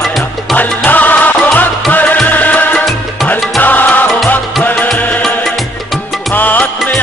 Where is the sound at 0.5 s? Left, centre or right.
Left.